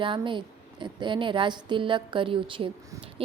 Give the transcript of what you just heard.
રામે તેને રાજતિલક કર્યું છે.